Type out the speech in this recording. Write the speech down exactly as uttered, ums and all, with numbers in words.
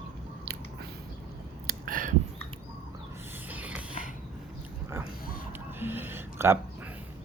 ครับ